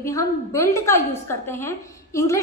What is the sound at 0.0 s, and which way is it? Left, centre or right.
A woman's voice, centre.